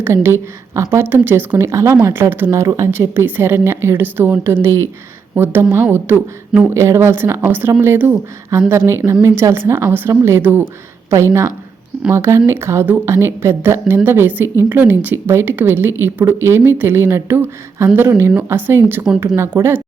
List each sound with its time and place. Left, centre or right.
0.0 s a woman's voice: right
11.1 s a woman's voice: right